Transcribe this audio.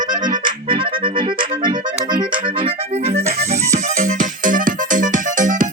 (no speech)